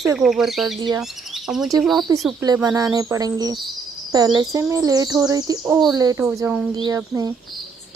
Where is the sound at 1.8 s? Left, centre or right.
Centre.